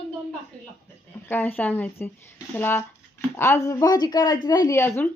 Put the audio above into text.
दोन भाकरी लागतात. काय सांगायचे. चला, आज भाजी करायची राहिली अजून.